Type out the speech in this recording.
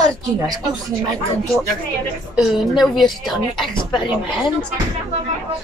Martine, zkusíme tento neuvěřitelný experiment.